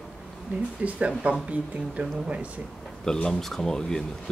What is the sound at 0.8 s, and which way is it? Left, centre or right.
Speech, right.